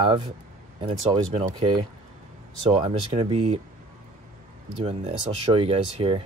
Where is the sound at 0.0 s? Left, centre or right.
Centre.